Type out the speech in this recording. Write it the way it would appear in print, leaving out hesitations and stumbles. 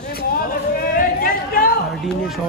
RD ने shot.